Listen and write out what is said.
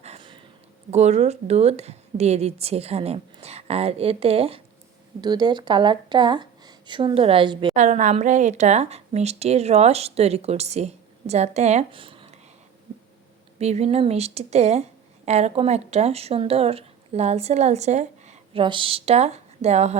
গরুর দুধ দিয়ে দিচ্ছি এখানে। আর এতে দুধের কালারটা সুন্দর আসবে, কারণ আমরা এটা মিষ্টির রস তৈরি করছি, যাতে বিভিন্ন মিষ্টিতে এরকম একটা সুন্দর লালচে লালচে রসটা দেওয়া হয়।